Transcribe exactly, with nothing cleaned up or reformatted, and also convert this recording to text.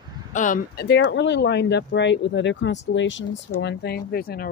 Um, they aren't really lined up right with other constellations, for one thing. There's an